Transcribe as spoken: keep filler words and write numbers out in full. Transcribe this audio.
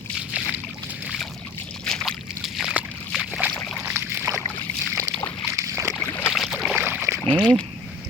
Hmm.